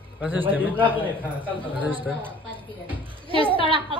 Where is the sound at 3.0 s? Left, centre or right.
Centre.